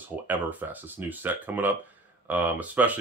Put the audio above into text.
Whole Everfest, this new set coming up, especially